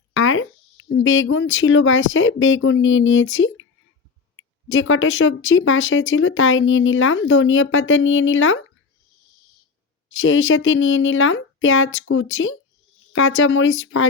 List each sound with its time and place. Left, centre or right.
0.1 s speech: left
4.7 s speech: left
10.1 s speech: left